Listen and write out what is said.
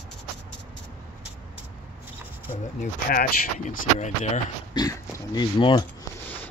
For that new patch, you can see right there. It needs more.